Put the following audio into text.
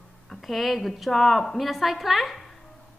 Okay, good job. មានអក្សរខ្លះ?